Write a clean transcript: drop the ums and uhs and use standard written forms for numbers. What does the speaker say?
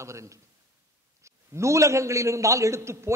என்று. நூலகங்களில் இருந்தால் எடுத்து.